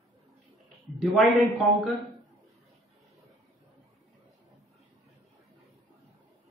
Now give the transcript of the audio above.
Divide and conquer.